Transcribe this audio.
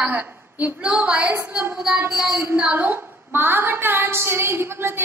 இவ்வளோ வயசுல மூதாட்டியா இருந்தாலும் மாவட்ட ஆட்சியரே இவங்களை.